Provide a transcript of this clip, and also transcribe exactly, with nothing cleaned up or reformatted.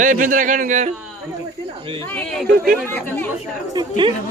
ए, पिंजरा काढून घ्या.